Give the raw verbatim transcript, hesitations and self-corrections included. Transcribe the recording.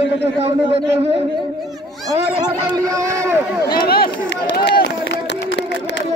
को चेतावनी देते हुए और पकड़ लिया। और।